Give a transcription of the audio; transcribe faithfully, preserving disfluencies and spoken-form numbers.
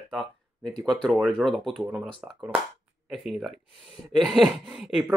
ventiquattro ore, il giorno dopo torno, me la staccano. È finita lì. E, e il